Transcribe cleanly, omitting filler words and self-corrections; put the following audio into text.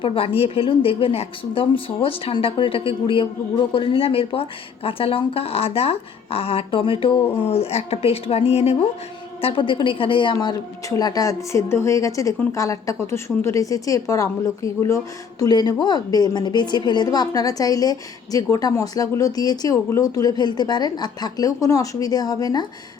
বানিয়ে ফেলুন, দেখবেন একদম সহজ। ঠান্ডা করে এটাকে গুঁড়ো করে নিলাম। এরপর কাঁচা লঙ্কা, আদা আর টমেটো একটা পেস্ট বানিয়ে নেব। তারপর দেখুন এখানে আমার ছোলাটা সেদ্ধ হয়ে গেছে। দেখুন কালারটা কত সুন্দর এসেছে। এরপর আমলকিগুলো তুলে নেব, মানে বেছে ফেলে দেবো। আপনারা চাইলে যে গোটা মশলাগুলো দিয়েছি ওগুলোও তুলে ফেলতে পারেন, আর থাকলেও কোনো অসুবিধে হবে না।